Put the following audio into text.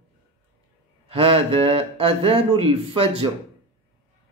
هذا أذان الفجر.